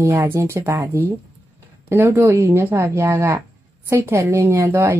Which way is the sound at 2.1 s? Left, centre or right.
Right.